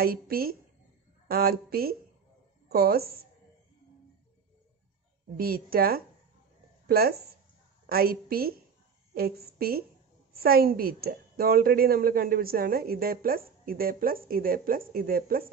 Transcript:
IP RP cos beta plus IP XP sine beta. ഇത് already നമ്മൾ കണ്ടുപിടിച്ചതാണ്. ഇതേ plus, ഇതേ പ്ലസ്, ഇതേ പ്ലസ്, ഇതേ പ്ലസ്.